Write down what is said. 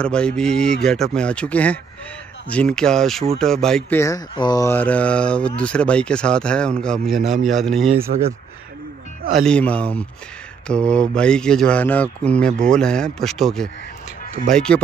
भाई भी गेटअप में आ चुके हैं, जिनका शूट बाइक पे है और वो दूसरे भाई के साथ है, उनका मुझे नाम याद नहीं है इस वक्त, अली इमाम। तो भाई के जो है ना उनमें बोल हैं पश्तो के, तो बाइक के ऊपर।